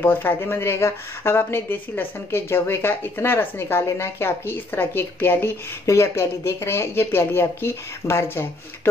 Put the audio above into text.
बहुत फ़ायदेमंद रहेगा। अब आपने देसी लहसुन के जवे का इतना रस निकाल लेना है कि आपकी इस तरह की एक प्याली, जो यह प्याली देख रहे हैं, ये प्याली आपकी भर जाए। तो।